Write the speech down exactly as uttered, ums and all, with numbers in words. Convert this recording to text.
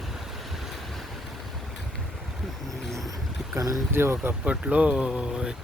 ఇక్కడ నుంచి ఒకప్పట్లో.